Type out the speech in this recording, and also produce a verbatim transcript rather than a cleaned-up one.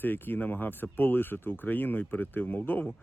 Який намагався полишити Україну і перейти в Молдову.